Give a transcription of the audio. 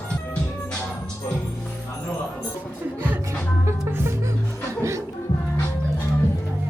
그냥 거의 만들어놨던 거.